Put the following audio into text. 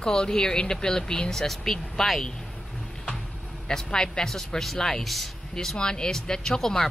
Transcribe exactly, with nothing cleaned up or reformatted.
Called here in the Philippines as pig pie. That's five pesos per slice. This one is the Chocomar.